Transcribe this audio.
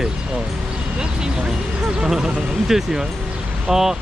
That's interesting. Interesting.